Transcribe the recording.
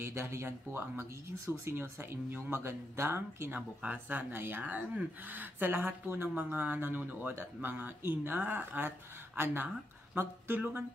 Dahil yan po ang magiging susi nyo sa inyong magandang kinabukasan. Ayan. Sa lahat po ng mga nanonood at mga ina at anak, magtulungan.